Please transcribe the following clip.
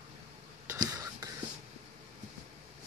What the fuck?